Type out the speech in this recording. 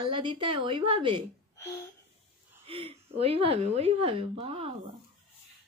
আল্লাহ দিতে হয় ওইভাবে ওইভাবে ওইভাবে, বাবা।